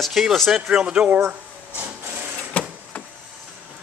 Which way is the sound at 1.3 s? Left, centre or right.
Right.